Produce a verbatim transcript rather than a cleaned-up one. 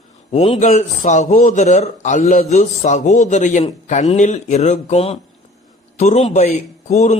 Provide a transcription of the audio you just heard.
உங்கள் சகோதரர் அல்லது சகோதரியின் கண்ணில் இருக்கும் துரும்பை கூர்ந்து.